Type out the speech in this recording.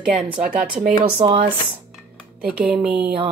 Again, so I got tomato sauce. They gave me